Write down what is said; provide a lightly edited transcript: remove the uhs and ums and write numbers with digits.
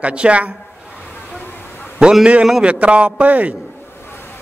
កចាស់ ព្រោះនាងហ្នឹងវាក្រពេក។